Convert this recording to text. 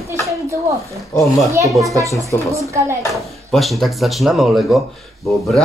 1000 zł. O Matko Boska Częstochowska. Figurka Lego. Właśnie tak zaczynamy o Lego, bo